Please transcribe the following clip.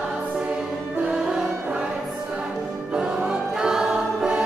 In the bright sky, look down.